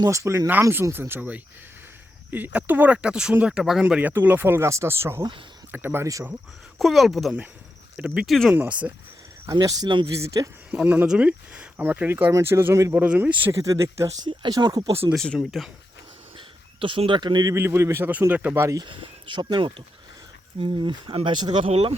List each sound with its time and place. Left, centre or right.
0.0 s speech: centre
6.7 s speech: centre; by 15.1 s right
15.1 s speech: centre
16.4 s speech: right